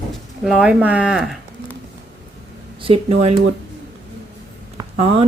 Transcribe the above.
100มา10หน่วยหลุด อ๋อ